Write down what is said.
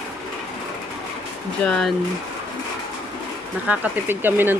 Diyan. Nakakatipid kami ng